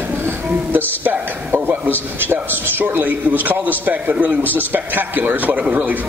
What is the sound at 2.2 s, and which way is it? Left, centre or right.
A man's voice, right.